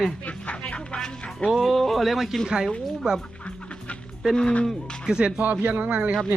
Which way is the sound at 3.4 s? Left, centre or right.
Left.